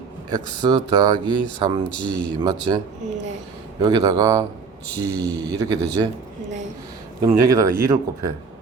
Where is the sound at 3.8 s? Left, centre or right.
Centre.